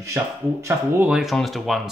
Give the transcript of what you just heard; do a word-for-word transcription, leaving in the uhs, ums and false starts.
Shuffle, shuffle all the electrons to one.